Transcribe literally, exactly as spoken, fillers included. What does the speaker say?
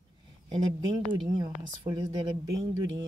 Ela é bem durinha, ó. As folhas dela é bem durinha.